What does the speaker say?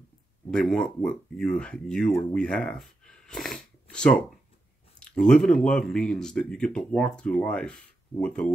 They want what you or we have. So living in love means that you get to walk through life with a